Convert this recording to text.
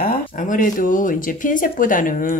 아무래도 이제 핀셋보다는